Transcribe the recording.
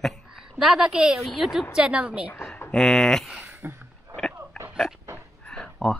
दादा के YouTube channel में। ए।